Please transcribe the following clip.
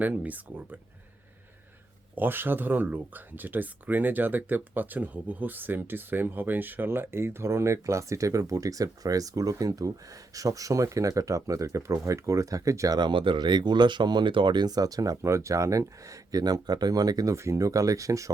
Miss করবেন। অসাধারণ look, যেটা স্ক্রিনে যা দেখতে পাচ্ছেন হুবহু same to same হবে ইনশাল্লাহ। এই ধরনের ক্লাসি টাইপের বুটিক্সের ড্রেসগুলো কিন্তু সবসময় কেনাকাটা আপনাদেরকে প্রোভাইড করে থাকে। যারা আমাদের রেগুলার সম্মানিত অডিয়েন্স আছেন, আপনারা জানেন কেনাকাটাই মানে কিন্তু ভিন্ন কালেকশন।